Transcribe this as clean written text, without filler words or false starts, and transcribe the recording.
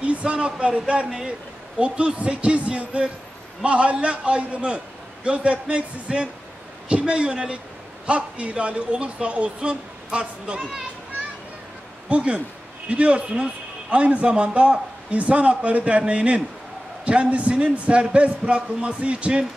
İnsan Hakları Derneği 38 yıldır mahalle ayrımı gözetmeksizin kime yönelik hak ihlali olursa olsun karşısında durur. Bugün biliyorsunuz aynı zamanda İnsan Hakları Derneği'nin kendisinin serbest bırakılması için.